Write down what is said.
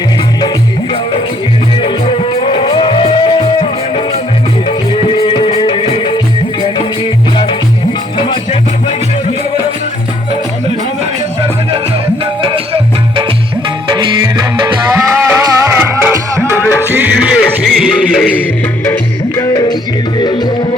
కౌగిలిలో నెమ్మదినిచ్చే కన్నీరంతా. అమ్మ, చేతులు పైకి లేపి. నీరంతా తుడిచివేసి. కౌగిలిలో.